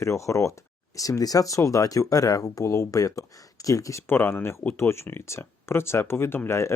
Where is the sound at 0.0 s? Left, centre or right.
Left.